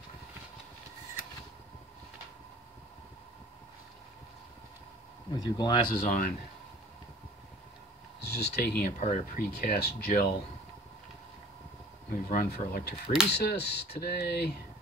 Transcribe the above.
With your glasses on. It's just taking apart a precast gel we've run for electrophoresis today.